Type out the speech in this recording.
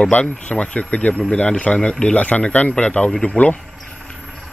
Korban semasa kerja pembinaan dilaksanakan pada tahun 70.